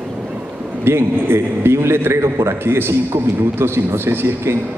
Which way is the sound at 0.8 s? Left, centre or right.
Right.